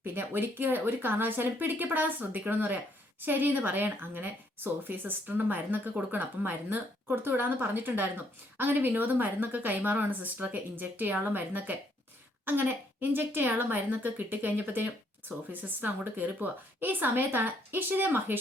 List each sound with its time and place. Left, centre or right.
0.0 s speech: right